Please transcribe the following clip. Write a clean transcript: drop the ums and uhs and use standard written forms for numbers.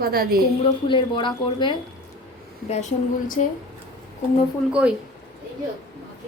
কুমড়ো ফুলের বড়া করবে, বেসন গুলছে। কুমড়ো ফুল কই?